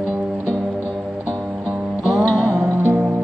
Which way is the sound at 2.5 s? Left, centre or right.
Right.